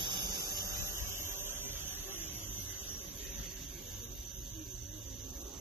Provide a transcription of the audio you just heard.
(no speech)